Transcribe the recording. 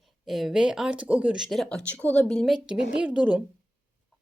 ve artık o görüşlere açık olabilmek gibi bir durum.